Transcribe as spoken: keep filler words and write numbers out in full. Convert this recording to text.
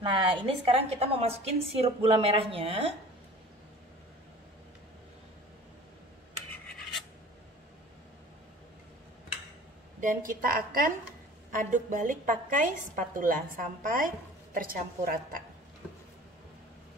Nah, ini sekarang kita mau masukin sirup gula merahnya. Dan kita akan aduk balik pakai spatula sampai tercampur rata.